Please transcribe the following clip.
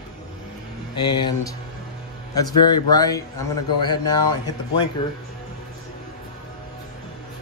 And that's very bright. I'm gonna go ahead now and hit the blinker.